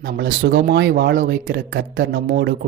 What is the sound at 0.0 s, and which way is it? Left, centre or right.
Speech, right.